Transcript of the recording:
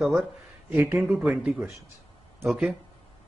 Cover 18 to 20 questions. Okay.